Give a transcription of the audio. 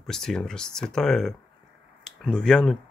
Постійно розцвітає, ну, в'януть.